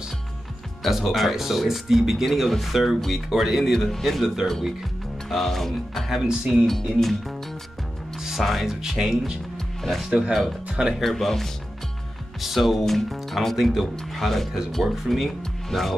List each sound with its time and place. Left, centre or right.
0.8 s speech: centre
5.3 s speech: centre
6.1 s speech: centre
6.7 s speech: centre
10.0 s speech: centre
11.1 s speech: centre